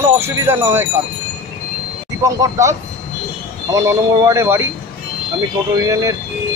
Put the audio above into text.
কোনো অসুবিধা না হয় কারো। দীপঙ্কর দাস, আমার 9 নম্বর ওয়ার্ডে বাড়ি। আমি টোটো ইউনিয়নের।